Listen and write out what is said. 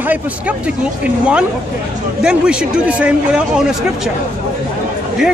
Hyper skeptical in one, then we should do the same with our own scripture. Do you